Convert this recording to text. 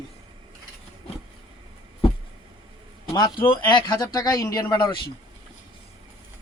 মাত্র 1000 টাকা ইন্ডিয়ান বেনারসি।